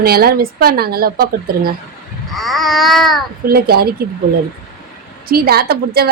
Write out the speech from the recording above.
உன்னை எல்லாரும் மிஸ் பண்ணாங்கல்ல, அப்பா கொடுத்துருங்க. பிள்ளைக்கு அரிக்குது போல இருக்கு. சீ, தாத்தா பிடிச்ச.